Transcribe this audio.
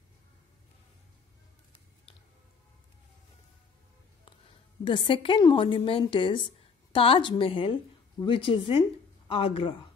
The second monument is Taj Mahal, which is in Agra.